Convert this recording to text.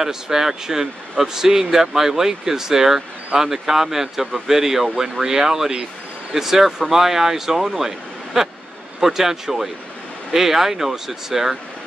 Satisfaction of seeing that my link is there on the comment of a video when reality, it's there for my eyes only. Potentially. AI knows it's there.